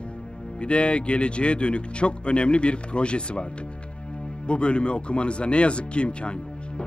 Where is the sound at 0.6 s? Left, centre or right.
Left.